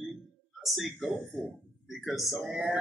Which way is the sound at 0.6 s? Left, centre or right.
Centre.